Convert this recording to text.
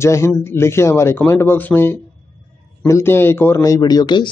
जय हिंद लिखिए हमारे कमेंट बॉक्स में। मिलते हैं एक और नई वीडियो के।